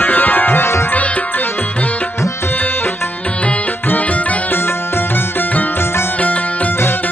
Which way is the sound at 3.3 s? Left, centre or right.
Left.